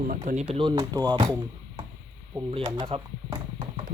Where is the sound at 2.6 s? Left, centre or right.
Right.